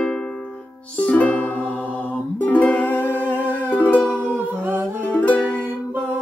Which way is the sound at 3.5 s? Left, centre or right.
Left.